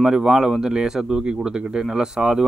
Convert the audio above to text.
மாதிரி வாழை வந்து லேசாக தூக்கி கொடுத்துக்கிட்டு நல்லா சாதுவாக.